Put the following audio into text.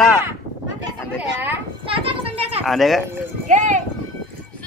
हाँ, देखा।